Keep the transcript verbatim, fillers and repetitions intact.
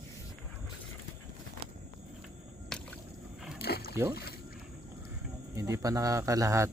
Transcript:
Yun. Hindi pa nakakalahat.